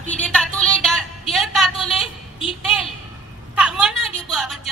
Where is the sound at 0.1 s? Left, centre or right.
Centre.